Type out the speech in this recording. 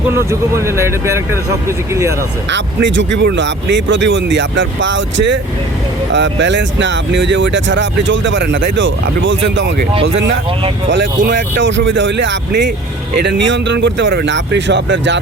কোনো ঝুঁকিপূর্ণ না, এটা ব্যারেক্টার সব কিছু ক্লিয়ার আছে। আপনি ঝুঁকিপূর্ণ, আপনি প্রতিবন্ধী, আপনার পা হচ্ছে ব্যালেন্স না, আপনি ওই যে ওইটা ছাড়া আপনি চলতে পারেন না, তাই তো? আপনি বলছেন তো আমাকে, বলছেন না? ফলে কোনো একটা অসুবিধা হইলে আপনি এটা নিয়ন্ত্রণ করতে পারবেন না, আপনি সব আপনার যা।